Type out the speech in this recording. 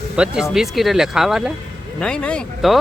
25 biscuit એટલે ખાવાના? નહીં નહીં. તો?